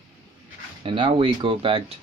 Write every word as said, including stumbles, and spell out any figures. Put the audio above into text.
And now we go back.